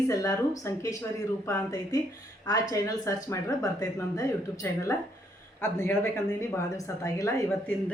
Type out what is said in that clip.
ಎಲ್ಲರೂ ಸಂಕೇಶ್ವರಿ ರೂಪ ಅಂತ ಐತಿ, ಆ ಚಾನಲ್ ಸರ್ಚ್ ಮಾಡ್ರೆ ಬರ್ತೈತೆ ನಂದು ಯೂಟ್ಯೂಬ್ ಚಾನಲ. ಅದನ್ನ ಹೇಳ್ಬೇಕಂದೀನಿ, ಭಾಳ ದಿವಸ ಆಗಿಲ್ಲ. ಇವತ್ತಿಂದ.